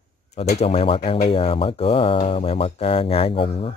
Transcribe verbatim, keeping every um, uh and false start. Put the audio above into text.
Thôi để cho mẹ mật ăn đi, à, mở cửa mẹ mật ngại ngùng.